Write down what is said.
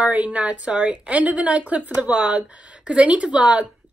Sorry, not sorry. End of the night clip for the vlog, because I need to vlog.